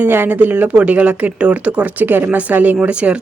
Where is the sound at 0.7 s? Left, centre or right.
Right.